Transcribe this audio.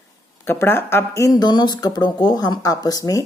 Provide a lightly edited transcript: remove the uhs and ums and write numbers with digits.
कपड़ा। अब इन दोनों कपड़ों को हम आपस में